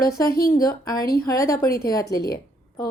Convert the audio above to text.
थोडासा हिंग आणि हळद आपण इथे घातलेली आहे.